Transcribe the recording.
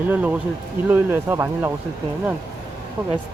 일로일로에서 마닐라 오실 때에는 꼭.